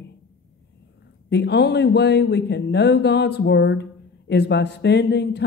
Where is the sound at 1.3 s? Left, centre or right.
Left.